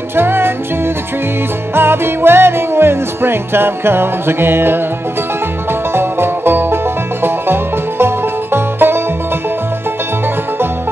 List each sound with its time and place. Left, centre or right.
0.1 s music: right
1.8 s music: right